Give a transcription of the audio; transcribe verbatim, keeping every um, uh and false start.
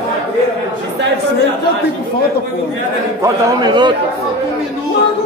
Quanto tempo falta, pô? Falta um minuto. Falta um minuto.